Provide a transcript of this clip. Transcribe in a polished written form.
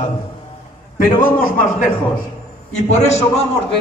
Pero vamos más lejos y por eso vamos de